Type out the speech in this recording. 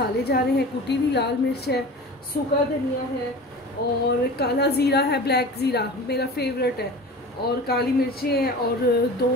मसाले जा रहे हैं, कुटी हुई लाल मिर्च है, सूखा धनिया है और काला ज़ीरा है, ब्लैक ज़ीरा मेरा फेवरेट है, और काली मिर्चें हैं और दो।